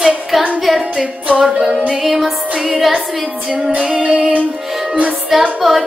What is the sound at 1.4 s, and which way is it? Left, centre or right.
Child singing, centre.